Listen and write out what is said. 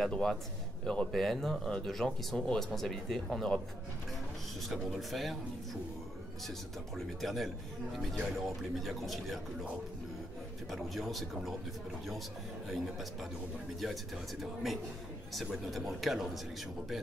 La droite européenne, de gens qui sont aux responsabilités en Europe. Ce serait bon de le faire, c'est un problème éternel. Les médias et l'Europe, les médias considèrent que l'Europe ne fait pas d'audience, et comme l'Europe ne fait pas d'audience, il ne passe pas d'Europe dans les médias, etc., etc. Mais ça doit être notamment le cas lors des élections européennes.